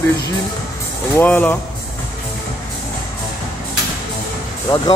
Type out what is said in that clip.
De Gilles. Voilà. La